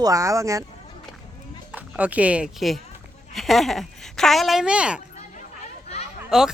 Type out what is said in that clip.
ว่างั้น โอเค โอเค ขายอะไรแม่ โอ